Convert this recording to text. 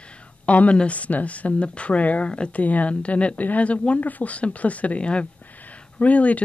ominousness and the prayer at the end. And it has a wonderful simplicity. I've really